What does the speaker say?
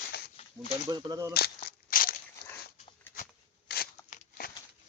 Montalban na pala to, ano?